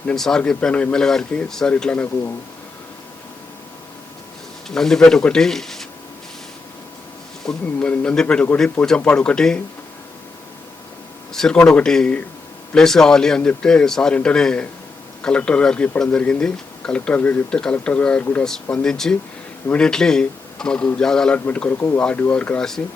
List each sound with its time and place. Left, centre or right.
0.1 s a man's voice: centre
4.7 s a man's voice: centre
7.4 s a man's voice: centre
11.3 s a man's voice: centre
21.3 s a man's voice: centre
22.0 s a man's voice: centre